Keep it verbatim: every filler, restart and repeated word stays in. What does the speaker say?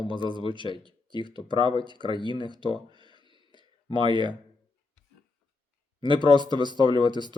Зазвучить. Ті, хто править країни, хто має не просто висловлювати.